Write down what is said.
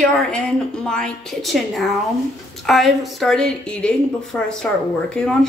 We are in my kitchen now. I've started eating before I start working on